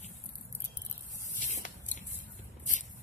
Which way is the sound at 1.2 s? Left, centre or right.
Left.